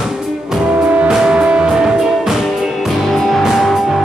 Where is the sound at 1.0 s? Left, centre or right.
Centre.